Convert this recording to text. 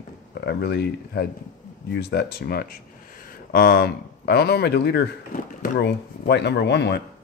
I really had used that too much. I don't know where my deleter white number one went.